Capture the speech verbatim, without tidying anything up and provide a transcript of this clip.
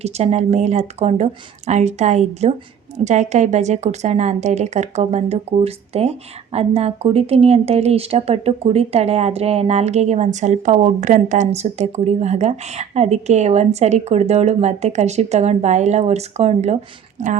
ಕಿಚನಲ್ಲಿ ಮೇಲೆ ಹತ್ಕೊಂಡು ಅಳ್ತಾ ಇದ್ಲು. ಜಾಯ್ಕಾಯಿ ಬಜೆ ಕುಡ್ಸೋಣ ಅಂತೇಳಿ ಕರ್ಕೊಬಂದು ಕೂರಿಸ್ದೆ. ಅದನ್ನ ಕುಡಿತೀನಿ ಅಂತೇಳಿ ಇಷ್ಟಪಟ್ಟು ಕುಡಿತಾಳೆ, ಆದರೆ ನಾಲಿಗೆಗೆ ಒಂದು ಸ್ವಲ್ಪ ಒಗ್ರಂತ ಅನಿಸುತ್ತೆ ಕುಡಿಯುವಾಗ. ಅದಕ್ಕೆ ಒಂದು ಸರಿ ಕುಡ್ದವಳು ಮತ್ತೆ ಕರ್ಶಿಪ್ ತೊಗೊಂಡು ಬಾಯೆಲ್ಲ ಒರೆಸ್ಕೊಂಡ್ಳು.